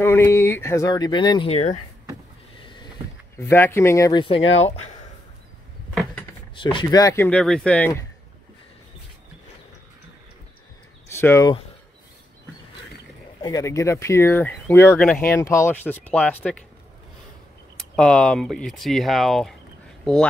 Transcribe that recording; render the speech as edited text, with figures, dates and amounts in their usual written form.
Tony has already been in here vacuuming everything out. So she vacuumed everything. So I got to get up here. We are going to hand polish this plastic. But you can see how